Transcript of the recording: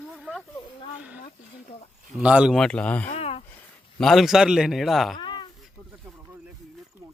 4 మాటలా? 4 సార్లు లేని ఈడా.